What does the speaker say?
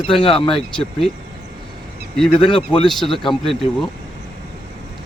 ఖచ్చితంగా అమ్మాయికి చెప్పి ఈ విధంగా police station complaint ఇవ్వు.